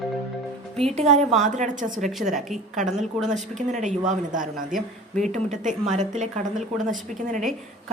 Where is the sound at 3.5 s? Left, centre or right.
Right.